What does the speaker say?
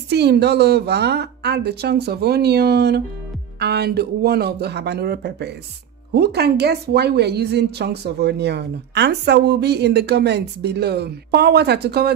Steamed all over, add the chunks of onion and one of the habanero peppers. Who can guess why we are using chunks of onion? Answer will be in the comments below. Pour water to cover.